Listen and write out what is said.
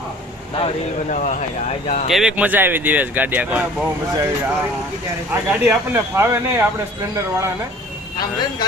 Reel બનાવવા. કેવીક મજા આવી દિવસ ગાડી હાંકવાની? બહુ મજા આવી. આ ગાડી આપણને ફાવે નહીં, આપણે સ્પ્લેન્ડર વાળાને.